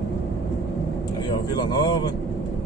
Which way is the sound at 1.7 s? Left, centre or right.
Centre.